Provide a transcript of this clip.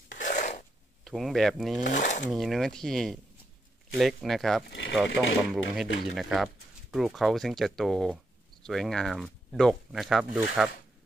ถุงแบบนี้มีเนื้อที่ เล็กนะครับ เราต้องบำรุงให้ดีนะครับ ลูกเขาถึงจะโตสวยงามดกนะครับ ดูครับ